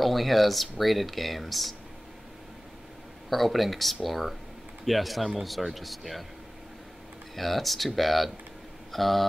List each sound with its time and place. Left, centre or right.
0.0 s speech: centre
3.3 s speech: centre
7.3 s speech: centre